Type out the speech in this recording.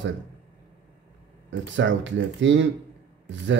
39 زائد.